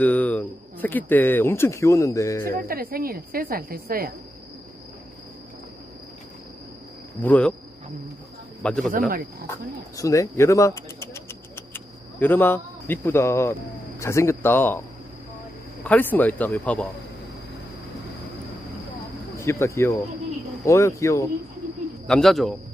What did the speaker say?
새끼 때 엄청 귀여웠는데. 7월달에 생일 3살 됐어요. 물어요? 만져봐도 되나? 다섯 마리 다 손에. 순해? 여름아. 여름아. 이쁘다. 잘생겼다. 카리스마 있다. 왜 봐봐. 귀엽다, 귀여워. 어휴, 귀여워. 남자죠?